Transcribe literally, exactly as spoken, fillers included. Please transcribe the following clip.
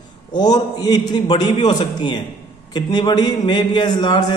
और ये इतनी बड़ी भी हो सकती हैं। कितनी बड़ी? May be as large.